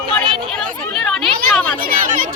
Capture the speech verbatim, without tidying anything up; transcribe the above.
করেন এবং স্কুলের অনেক নাম আছে।